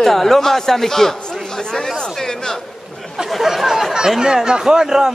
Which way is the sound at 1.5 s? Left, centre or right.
Centre.